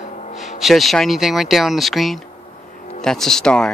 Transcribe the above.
See that shiny thing right there on the screen? That's a star.